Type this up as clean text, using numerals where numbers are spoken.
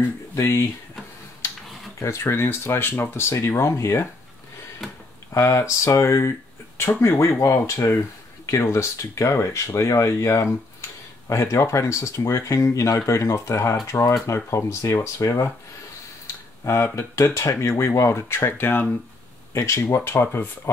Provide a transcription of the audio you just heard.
Go through the installation of the cdrom here. So it took me a wee while to get all this to go actually. I had the operating system working, you know, booting off the hard drive, no problems there whatsoever. But it did take me a wee while to track down actually what type of